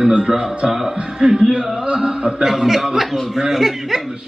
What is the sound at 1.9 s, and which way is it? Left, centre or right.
Speech, right.